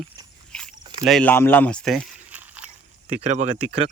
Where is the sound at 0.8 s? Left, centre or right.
Centre.